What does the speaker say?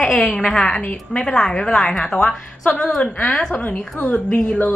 เองนะคะ อันนี้ไม่เป็นไรไม่เป็นไรนะคะแต่ว่าส่วนอื่นนี่คือดีเล